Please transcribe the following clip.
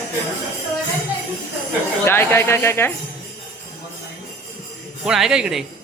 काय काय काय काय काय, कोण आहे का इकडे?